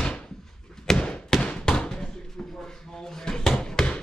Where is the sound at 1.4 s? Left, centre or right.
Centre.